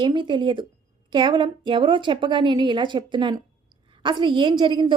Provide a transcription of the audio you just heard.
ఏమీ తెలియదు. కేవలం ఎవరో చెప్పగా నేను ఇలా చెప్తున్నాను. అసలు ఏం జరిగిందో.